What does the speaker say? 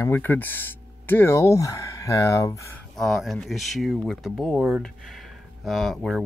And we could still have an issue with the board where